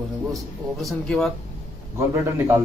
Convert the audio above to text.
वो ऑपरेशन के बाद गॉल ब्लैडर निकाल।